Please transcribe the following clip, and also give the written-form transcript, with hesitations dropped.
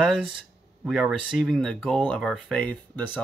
Because we are receiving the goal of our faith, the